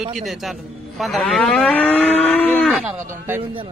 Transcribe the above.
दूध किती आहे चालू? 15 लिटर. पिळून देणार का दोन टाईम?